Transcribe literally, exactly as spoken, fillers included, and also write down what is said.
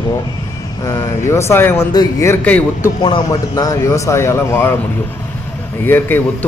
விவசாயம் வந்து இயற்கை ஒத்து போனால் மட்டும்தான் விவசாயியால் வாழ முடியும். இயற்கை ஒத்து.